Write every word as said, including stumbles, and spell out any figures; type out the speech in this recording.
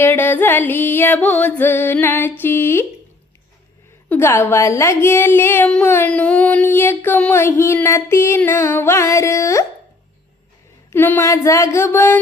वेळ झाली या भोजनाची. गावाला गेले म्हणून एक महिना तीन वार, न माझा ग.